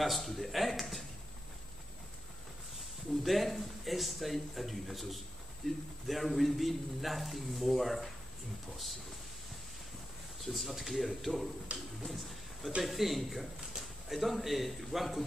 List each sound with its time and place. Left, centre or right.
0.0 s speech: centre
3.3 s a man's voice: centre
10.4 s a man's voice: centre
11.7 s a sound: right
12.1 s a man's voice: centre